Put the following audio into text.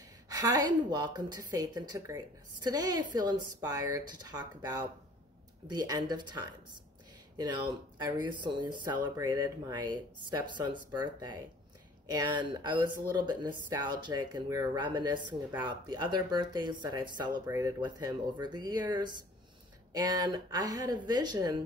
Hi, and welcome to Faith into Greatness. Today I feel inspired to talk about the end of times. You know, I recently celebrated my stepson's birthday, and I was a little bit nostalgic, and we were reminiscing about the other birthdays that I've celebrated with him over the years. And I had a vision.